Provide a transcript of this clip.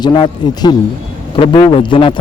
वैजनाथ येथील प्रभू वैद्यनाथ.